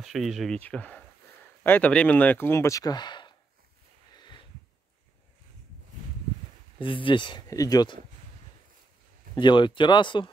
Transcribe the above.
Ежевичка. А это временная клумбочка. Здесь идет, делают террасу.